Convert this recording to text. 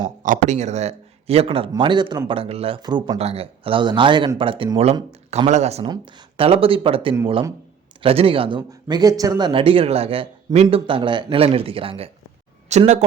அப்படிங்கிறத இயக்குனர் மணிரத்னம் படங்களில் ப்ரூவ் பண்ணுறாங்க. அதாவது நாயகன் படத்தின் மூலம் கமலஹாசனும், தளபதி படத்தின் மூலம் ரஜினிகாந்தும் மிகச்சிறந்த நடிகர்களாக மீண்டும் தங்களை நிலைநிறுத்திக்கிறாங்க. சின்ன.